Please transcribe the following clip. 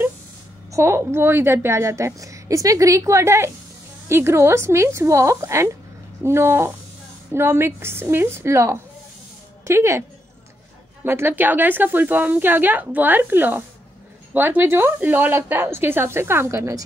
हो वो इधर पे आ जाता है। इसमें ग्रीक वर्ड है ergos means work and nomics means law, ठीक है। मतलब क्या हो गया, इसका फुल फॉर्म क्या हो गया, work law. Work में जो लॉ लगता है उसके हिसाब से काम करना चाहिए।